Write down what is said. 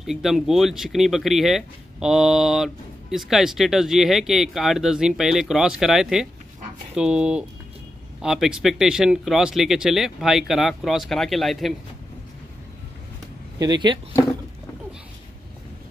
एकदम गोल चिकनी बकरी है। और इसका स्टेटस ये है कि एक 8-10 दिन पहले क्रॉस कराए थे, तो आप एक्सपेक्टेशन क्रॉस लेके चले, भाई क्रॉस करा के लाए थे। ये देखिए।